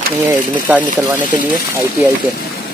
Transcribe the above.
ये admit card निकलवाने के लिए ITI के।